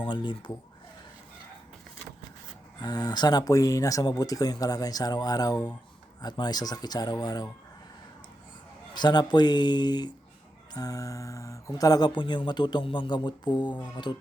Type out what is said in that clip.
Lim po. Sana po'y nasa mabuti kayong kalagayan sa araw-araw at malayo sa sakit sa araw-araw. Sana po'y kung talaga po niyong matutong manggamot po,